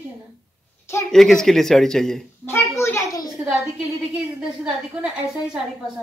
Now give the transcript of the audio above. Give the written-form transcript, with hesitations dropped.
ये किसके लिए साड़ी चाहिए? छठ पूजा के लिए। इसके दादी के लिए। देखिए, इसकी दादी को ना ऐसा ही साड़ी पसंद।